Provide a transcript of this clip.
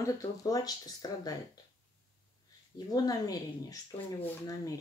От этого плачет и страдает. Его намерение, что у него в намерении?